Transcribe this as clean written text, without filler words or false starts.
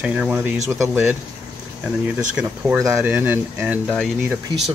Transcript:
Container, one of these with a lid, and then you're just going to pour that in, and you need a piece of